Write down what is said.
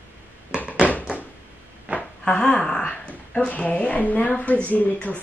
Haha. Okay, and now for the little